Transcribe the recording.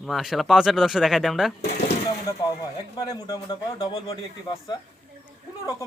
মাশাআল্লাহ, পাও চারটা দর্শক দেখাই দিই আমরা। মোটা মোটা পাও ভাই, একবারে মোটা মোটা পাও, ডবল বডি একটি বাচ্চা, কোনো রকম।